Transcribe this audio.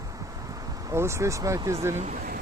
Alışveriş merkezlerinin